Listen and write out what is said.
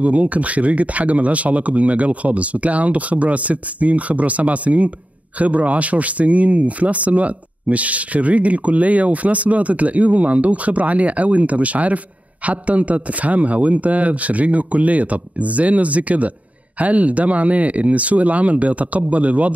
ممكن خريجة حاجة ملهاش علاقة بالمجال خالص، وتلاقي عنده خبرة 6 سنين، خبرة 7 سنين، خبرة 10 سنين، وفي نفس الوقت مش خريج الكلية، وفي نفس الوقت تلاقيهم عندهم خبرة عالية قوي، انت مش عارف حتى انت تفهمها وانت خريج الكلية. طب إزاي الناس دي كده؟ هل ده معناه ان سوق العمل بيتقبل الوضع؟